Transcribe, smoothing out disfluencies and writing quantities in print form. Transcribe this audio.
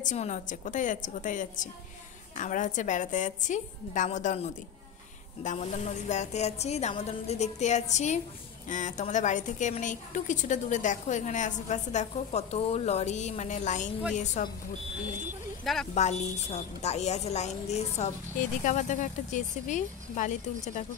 মনে হচ্ছে কোথায় যাচ্ছি, কোথায় যাচ্ছি? আমরা হচ্ছে বেড়াতে যাচ্ছি দামোদর নদী। দামোদর নদী বেড়াতে যাচ্ছি, দামোদর নদী দেখতে যাচ্ছি। তোমাদের বাড়ি থেকে মানে একটু কিছুটা দূরে দেখো, এখানে আশেপাশে দেখো কত লরি, মানে লাইন দিয়ে সব ভর্তি বালি সব দাঁড়িয়ে আছে লাইন দিয়ে সব। এদিকে আবার দেখো একটা জেসিবি বালি তুলছে, দেখো।